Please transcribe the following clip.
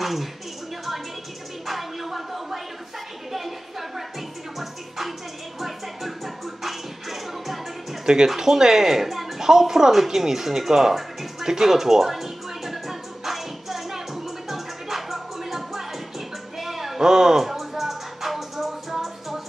ปีกมึงยังอ่อนอย่าได้คิดจะบินไกลมึงระวังตัวเอาไว้เดี๋ยวกูซัดให้กระเด็น Start rapping since I was 16 Gen X Y Z ก็รู้จักกูดีหายตัววงการไปแค่ 되게 톤에 파워풀한 느낌이 있으니까 듣기가 좋아. ตอนนี้กูain't got no time to play เจอหน้ากูมึงไม่ต้องทักก็ได้เพราะกูไม่รับไหว I don't give a damn. 어.